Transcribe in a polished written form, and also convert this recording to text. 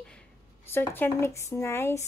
So it can mix nice.